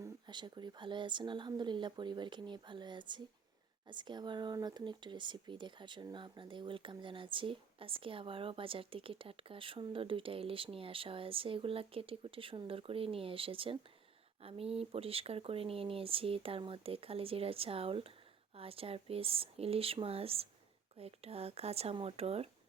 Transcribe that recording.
আশা করি ভালো আছেন। আলহামদুলিল্লাহ পরিবারকে নিয়ে ভালো আছি। আজকে আবারও নতুন একটা রেসিপি দেখার জন্য আপনাদের welcome জানাচ্ছি। আজকে আবারও বাজার থেকে টাটকা সুন্দর দুইটা ইলিশ নিয়ে আসা হয়েছে। এগুলা কেটে কুটে সুন্দর করে নিয়ে এসেছেন। আমি পরিষ্কার করে নিয়ে নিয়েছি। তার মধ্যে কালিজিরা চাউল আর 4 পিস ইলিশ মাছ, কয়েকটা কাঁচা মটর।